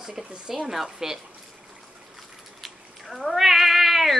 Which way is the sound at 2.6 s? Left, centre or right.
Centre.